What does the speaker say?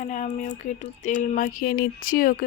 মানে আমি ওকে একটু তেল মাখিয়ে নিচ্ছি ওকে।